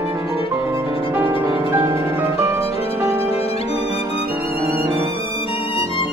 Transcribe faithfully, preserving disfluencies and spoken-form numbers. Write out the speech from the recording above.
(no speech)